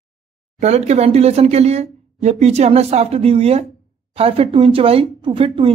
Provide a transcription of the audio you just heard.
Toilet के ventilation के लिए ये पीछे हमने शाफ्ट दी हुई है 5 feet 2 inch by 2 feet 2।